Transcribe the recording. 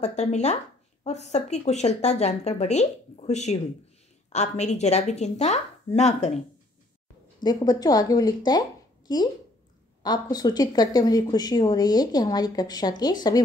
पत्र मिला और सबकी कुशलता जानकर बड़ी खुशी हुई। आप मेरी जरा भी चिंता ना करें। देखो बच्चों, आगे वो लिखता है कि आपको सूचित करते हुए मुझे खुशी हो रही है कि हमारी कक्षा के सभी।